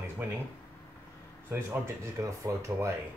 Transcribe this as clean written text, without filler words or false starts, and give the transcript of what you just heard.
Is winning. So this object is going to float away.